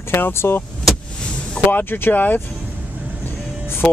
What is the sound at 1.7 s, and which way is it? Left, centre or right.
Speech, left.